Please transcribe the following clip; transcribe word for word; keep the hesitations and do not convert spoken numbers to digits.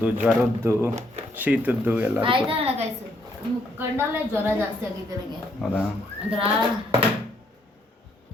ಜ್ವರದ್ದು, ಶೀತದ್ದು ಎಲ್ಲ. ಆಯ್ತಲ್ಲ ಗೈಸ್, ಕಣ್ಣಲ್ಲೇ ಜ್ವರ ಜಾಸ್ತಿ ಆಗೈತೆ ನನಗೆ. ಹೌದಾ? ಒಂಥರ.